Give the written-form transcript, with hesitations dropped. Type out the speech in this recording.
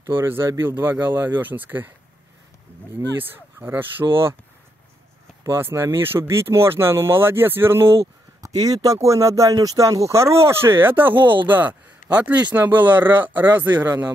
Который забил два гола Вешенской. Денис, хорошо. Пас на Мишу, бить можно, ну молодец, вернул. И такой на дальнюю штангу. Хороший, это гол, да. Отлично было разыграно.